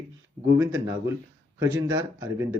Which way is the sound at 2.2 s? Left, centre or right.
Centre.